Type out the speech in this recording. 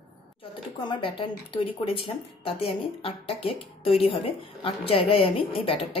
যতটুকু আমার ব্যাটার তৈরি করেছিলাম তাতে আমি 8টা কেক তৈরি হবে। 8 জায়গায় আমি এই ব্যাটারটা।